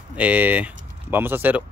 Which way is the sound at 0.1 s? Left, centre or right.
Centre.